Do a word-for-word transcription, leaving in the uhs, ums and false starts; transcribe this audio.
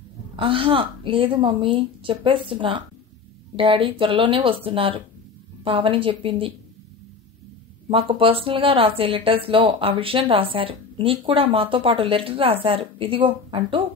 ఆహా లేదు mummy, చెప్పేస్తున్నా, daddy త్వరలోనే వస్తున్నారు పావని చెప్పింది. మాకు పర్సనల్గా రాసే లెటర్స్లో ఆ విషయం రాశారు, నీకు కూడా మాతో పాటు లెటర్ రాశారు, ఇదిగో అంటూ.